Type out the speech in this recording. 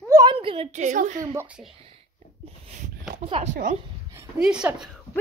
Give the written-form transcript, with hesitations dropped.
What I'm gonna do? Let's go through unbox it. What's that wrong?